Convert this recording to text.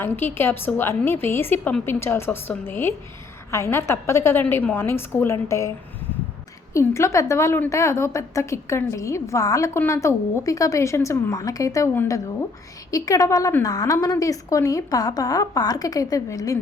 Monkey caps అన్నీ వేసి పంపించాల్సి వస్తుంది. అయినా తప్పదు కదండి మార్నింగ్ స్కూల్ అంటే. ఇంట్లో పెద్దవాళ్ళు ఉంటే అదో పెద్ద కిక్ అండి. వాళ్ళకున్నంత ఓపిక, పేషెన్స్ మనకైతే ఉండదు. ఇక్కడ వాళ్ళ నానమ్మను తీసుకొని పాప పార్క్కి అయితే వెళ్ళింది.